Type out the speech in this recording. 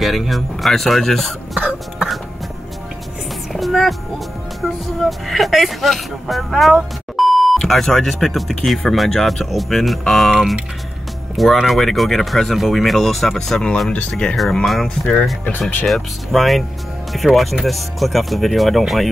Getting him. All right, so I just smell. I smelled in my mouth. All right, so I just picked up the key for my job to open. We're on our way to go get a present, but we made a little stop at 7-Eleven just to get her a Monster and some chips. Ryan, if you're watching this, click off the video. I don't want you.